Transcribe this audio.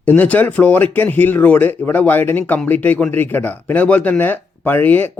എന്ന് വെച്ചാൽ Florican hill road ഇവിടെ വൈഡനിങ് കംപ്ലീറ്റ് ആയിക്കൊണ്ടിരിക്കട്ടെ. പിന്നെ അതുപോലെ തന്നെ പഴയ